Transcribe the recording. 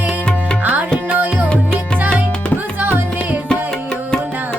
আর নয়নে চাই জলে যাইও না।